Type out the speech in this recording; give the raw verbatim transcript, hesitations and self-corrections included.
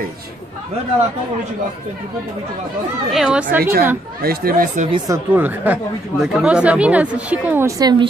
Aici. Bă, dar la Popovici, pentru Popovici v-ați luat? E, o să Aici, vină. Aici trebuie să vii sătul. Dacă O să vină și cu un sandwich.